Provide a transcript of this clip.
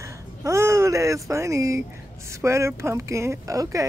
Oh, that is funny. Sweater pumpkin. Okay.